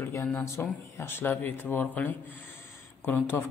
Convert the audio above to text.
Bo'lgandan so'ng yaxshilab e'tibor qiling. Gruntovka.